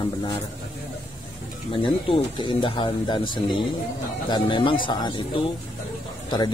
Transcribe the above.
Benar menyentuh keindahan dan seni, dan memang saat itu.